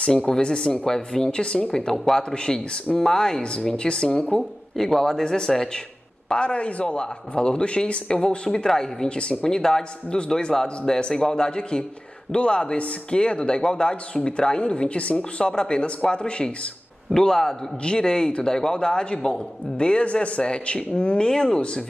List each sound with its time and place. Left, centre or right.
0.3 s speech: left
6.2 s speech: left
9.2 s speech: left
9.5 s speech: centre
17.1 s speech: centre